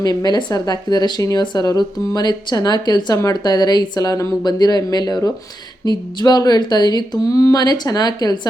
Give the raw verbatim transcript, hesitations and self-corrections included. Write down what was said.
M L A ಸರ್ದು ಹಾಕಿದ್ದಾರೆ Srinivas sir ಅವರು. ತುಂಬಾ ಚೆನ್ನಾಗಿ ಕೆಲಸ ಮಾಡ್ತಾ ಇದ್ದಾರೆ. ಈ ಸಲ ನಮಗೆ ಬಂದಿರೋ M L A ಅವರು, ನಿಜವಾಗ್ಲೂ ಹೇಳ್ತಾ ಇದ್ದೀನಿ, ತುಂಬಾ ಚೆನ್ನಾಗಿ ಕೆಲಸ.